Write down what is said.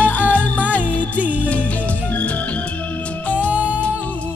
Almighty. Oh.